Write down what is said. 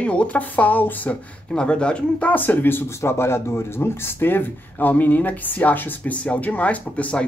Outra falsa, que na verdade não está a serviço dos trabalhadores, nunca esteve. É uma menina que se acha especial demais por ter saído.